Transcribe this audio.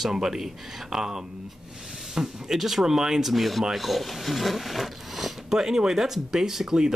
Somebody. It just reminds me of Michael. But anyway, that's basically the